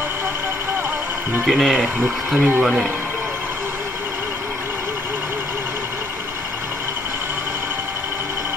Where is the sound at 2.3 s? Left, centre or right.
Right.